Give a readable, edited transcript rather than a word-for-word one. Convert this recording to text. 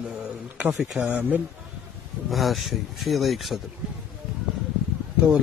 الكافي كامل بهالشيء، شيء يضيق صدر. تو.